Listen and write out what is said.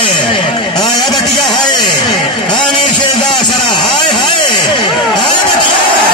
آیا بھٹیا، ہائے۔ ہاں میر شہزاد سرا، ہائے، ہائے۔ ہائے بھٹیا۔